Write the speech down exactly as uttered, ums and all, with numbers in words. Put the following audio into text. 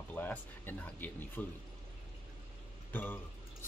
Blast and not get any food. Duh.